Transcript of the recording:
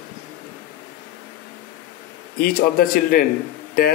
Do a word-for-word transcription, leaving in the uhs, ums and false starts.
Each of the children dash.